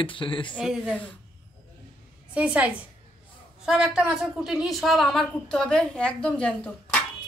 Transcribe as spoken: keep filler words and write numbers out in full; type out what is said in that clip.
এই যে দেখো সেই সাইজ, সব একটা মাছের কুটে নিয়ে সব আমার কুটতে হবে, একদম জ্যান্ত।